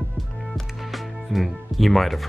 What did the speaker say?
And you might have